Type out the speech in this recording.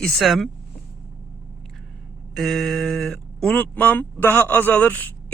İsem unutmam daha azalır.